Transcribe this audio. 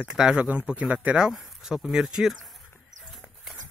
Aqui tá jogando um pouquinho lateral, só o primeiro tiro.